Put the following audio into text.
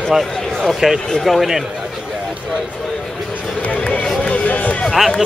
Right, okay, we're going in. At the